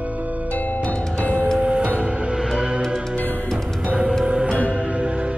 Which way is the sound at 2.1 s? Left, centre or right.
Right.